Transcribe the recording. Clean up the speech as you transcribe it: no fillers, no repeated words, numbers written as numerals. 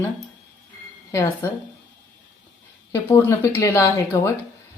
हे असं हे पूर्ण पिकलेलं आहे कवट.